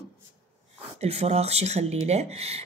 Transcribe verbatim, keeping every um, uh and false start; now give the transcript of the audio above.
الفراغ شو يخلي له؟